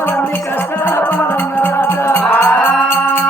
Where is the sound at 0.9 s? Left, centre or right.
Left.